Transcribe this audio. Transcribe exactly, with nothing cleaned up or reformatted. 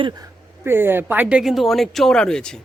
পাইপটা কিন্তু অনেক চওড়া রয়েছে।